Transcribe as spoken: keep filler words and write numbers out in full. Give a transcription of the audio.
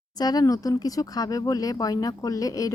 যারা নতুন কিছু খাবে বলে বায়না করলে এই।